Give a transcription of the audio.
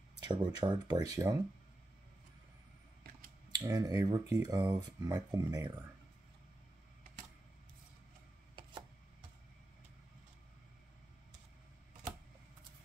Turbocharged Bryce Young. And a rookie of Michael Mayer.